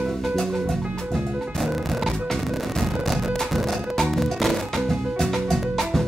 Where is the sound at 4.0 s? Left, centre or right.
Centre.